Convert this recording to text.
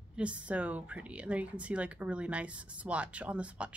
It is so pretty. And there you can see like a really nice swatch on the swatch.